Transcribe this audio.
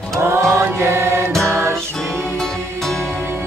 On je naš mir.